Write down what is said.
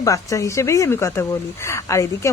বাচ্চা হিসেবেই আমি কথা বলি। আর এদিকে।